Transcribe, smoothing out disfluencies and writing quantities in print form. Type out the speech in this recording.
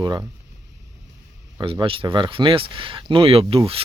Ось бачите, вверх-вниз. Ну і обдув.